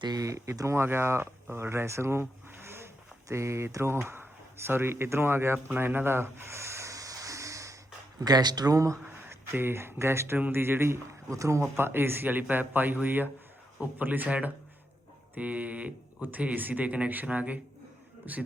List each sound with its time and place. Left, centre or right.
0.1 s speech: right
0.5 s speech: right
0.9 s speech: right
3.2 s speech: right
5.7 s a sound: right
8.5 s speech: right
9.3 s a man's voice: right
11.3 s speech: right
11.8 s a man's voice: right